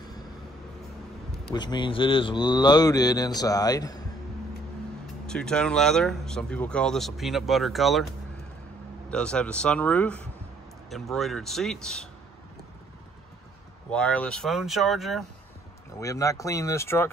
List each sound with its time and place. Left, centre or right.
1.5 s speech: centre
5.2 s speech: centre
9.1 s speech: centre
13.8 s speech: centre
16.0 s speech: centre